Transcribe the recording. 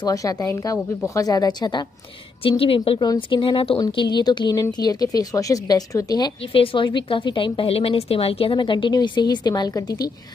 Wash आता है इनका, वो भी बहुत ज़्यादा अच्छा था। जिनकी pimple prone skin है ना, तो उनके लिए तो clean and clear के face washes best होते हैं। ये फेस वॉश भी काफ़ी टाइम पहले मैंने इस्तेमाल किया था, मैं कंटिन्यू इसे ही इस्तेमाल करती थी।